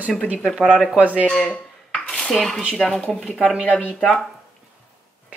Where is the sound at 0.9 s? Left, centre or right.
Right.